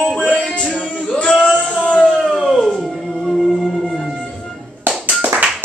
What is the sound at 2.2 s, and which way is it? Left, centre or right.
Howl, centre.